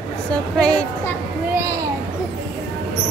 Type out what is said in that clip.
So great. Bread.